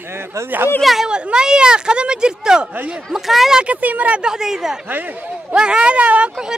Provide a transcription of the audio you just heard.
Maya, qada ma jirto. Maqaayadaha ka sii maraa baxdayda. Waan aadaa, waan ku.